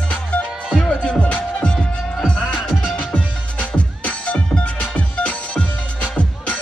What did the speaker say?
Чего тянуть? Ага.